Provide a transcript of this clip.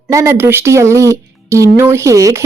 ನನ್ನ ದೃಷ್ಟಿಯಲ್ಲಿ ಇನ್ನೂ ಹೇಗೆ.